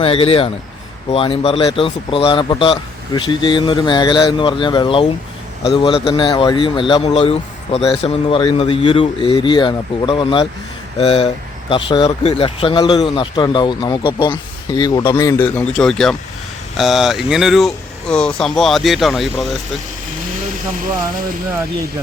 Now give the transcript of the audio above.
മേഖലയാണ്. ഇപ്പോൾ വാണിയമ്പാറയിലെ ഏറ്റവും സുപ്രധാനപ്പെട്ട കൃഷി ചെയ്യുന്നൊരു മേഖല എന്ന് പറഞ്ഞാൽ വെള്ളവും അതുപോലെ തന്നെ വഴിയും എല്ലാമുള്ളൊരു പ്രദേശമെന്ന് പറയുന്നത് ഈ ഒരു ഏരിയയാണ്. അപ്പോൾ ഇവിടെ വന്നാൽ കർഷകർക്ക് ലക്ഷങ്ങളുടെ ഒരു നഷ്ടം ഉണ്ടാവും. നമുക്കൊപ്പം ഈ ഉടമയുണ്ട്, നമുക്ക് ചോദിക്കാം. ഇങ്ങനൊരു സംഭവം ആദ്യമായിട്ടാണോ ഈ പ്രദേശത്ത്? ഇങ്ങനെയുള്ളൊരു സംഭവം ആന വരുന്നത് ആദ്യമായിട്ടാണ്.